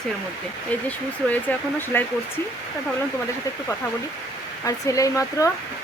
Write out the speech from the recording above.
এর মধ্যে এই যে সুচ রয়েছে, এখনও সেলাই করছি, তা ভাবলাম তোমাদের সাথে একটু কথা বলি। আর ছেলেই মাত্র।